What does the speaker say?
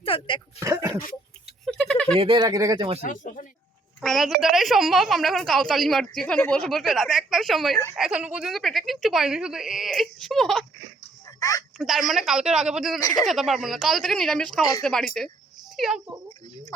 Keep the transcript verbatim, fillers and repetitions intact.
তো দেখো। খেয়ে দিয়ে রাখে রেখেছে মাসি। আমাদের দ্বারাই সম্ভব। আমরা এখন কাউতালি মারছি এখানে বসে বসে রাত একটার সময়, এখনো পর্যন্ত পেটে কিচ্ছু পাইনি, শুধু এই সময়। তার মানে কালকের আগে পর্যন্ত কিছু খেতে পারবো না, কাল থেকে নিরামিষ খাওয়াচ্ছে বাড়িতে। কি আর করবো?